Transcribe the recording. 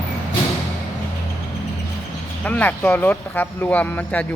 น้ำหนักตัวรถครับรวมมันจะอยู